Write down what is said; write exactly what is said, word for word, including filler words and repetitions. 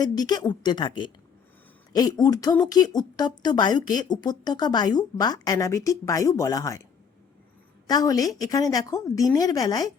দিকে উঠতে থাকে। এই ঊর্ধ্বমুখী উত্তপ্ত বায়ুকে উপত্যকা বায়ু বা অ্যানাবেটিক বায়ু বলা হয়। তাহলে এখানে দেখো, দিনের বেলায়।